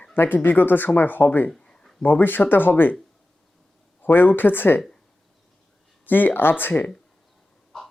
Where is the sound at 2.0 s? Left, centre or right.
Left.